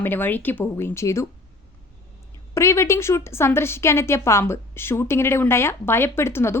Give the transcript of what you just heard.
പാമ്പിന്റെ വഴിക്ക് പോവുകയും ചെയ്തു. Pre wedding shoot സന്ദർശിക്കാനെത്തിയ പാമ്പ് ഷൂട്ടിങ്ങിനിടെ ഉണ്ടായ ഭയപ്പെടുത്തുന്നതും.